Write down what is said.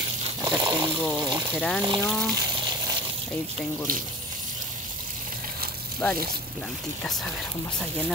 Acá tengo un geranio. Ahí tengo varias plantitas. A ver, vamos a llenar.